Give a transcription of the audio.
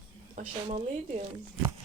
Aşamalıydım.